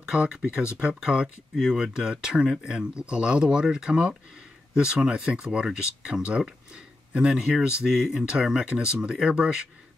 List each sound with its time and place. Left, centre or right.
0.0 s speech: centre